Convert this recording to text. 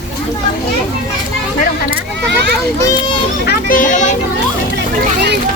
Meron ka na? Ate!